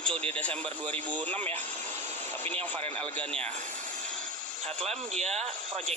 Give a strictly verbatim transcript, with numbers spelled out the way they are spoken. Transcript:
Muncul di Desember dua ribu enam ya. Tapi ini yang varian elegannya. Headlamp dia project.